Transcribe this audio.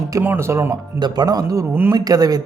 முக்கியமாக ஒன்று சொல்லணும், இந்த படம் வந்து ஒரு உண்மை கதை.